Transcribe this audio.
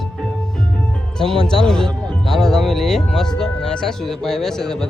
જમવાનું ચાલુ છે, હાલો જમી લઈએ મસ્ત. અને આ સાસુ છે ભાઈ, બેસે છે બધા.